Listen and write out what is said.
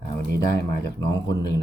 วันนี้ได้มาจากน้องคนหนึ่ง